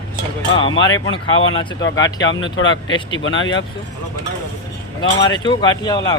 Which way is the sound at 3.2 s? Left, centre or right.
Left.